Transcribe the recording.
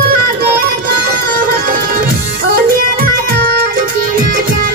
आवेगा। ओ मेरा यार।